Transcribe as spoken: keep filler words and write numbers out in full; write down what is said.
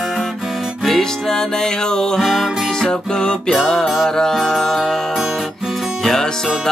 कृष्ण नै हो हामी सबको प्यारा। यशोदा।